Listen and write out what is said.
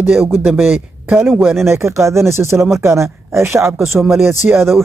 Ugu dambeeyey kaalin weyn inay ka qaadanayso, islamarkaana ay shacabka Soomaaliyeed si aada u.